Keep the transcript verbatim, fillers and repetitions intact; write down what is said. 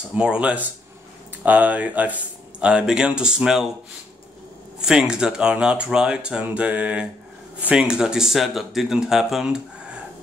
More or less, I, I, I began to smell things that are not right and uh, things that he said that didn't happen.